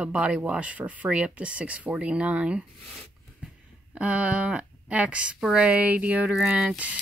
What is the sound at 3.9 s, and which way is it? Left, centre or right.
Speech, centre.